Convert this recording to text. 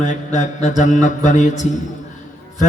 একটা একটা জান্নাত বানিয়েছি।